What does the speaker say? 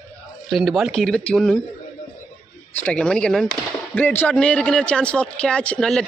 2 பாலுக்கு 21. ஸ்ட்ரைக்கில் Manikannan. Great shot, நேருக்கு நேர், chance for catch. நல்ல.